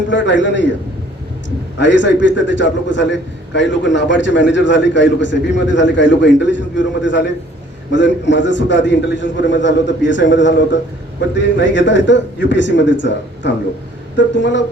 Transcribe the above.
Employed राहिलं नाही आहे. IAS, IPS ते चार लोक झाले, काही लोक नाबार्डचे मॅनेजर झाले, काही लोक सेबीमध्ये झाले, काही लोक इंटेलिजन्स ब्युरोमध्ये झाले. माझं सुद्धा आधी इंटेलिजन्स ब्युरोमध्ये झालं होतं, PSIमध्ये झालं होतं, पण ते नाही घेता इथं UPSCमध्येच थांबलो. तर तुम्हाला.